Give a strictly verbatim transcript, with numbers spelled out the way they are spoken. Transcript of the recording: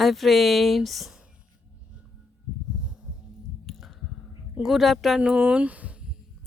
Hi friends, good afternoon.